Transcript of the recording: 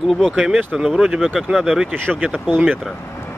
Глубокое место, но вроде бы как надо рыть еще где-то полметра.